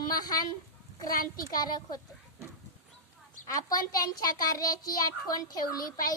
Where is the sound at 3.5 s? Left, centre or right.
Left.